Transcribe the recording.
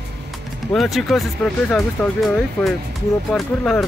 Bueno chicos, espero que les haya gustado el video de hoy. Fue puro parkour, la verdad.